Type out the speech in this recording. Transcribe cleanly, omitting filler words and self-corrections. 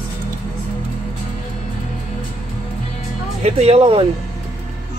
Hit the yellow one.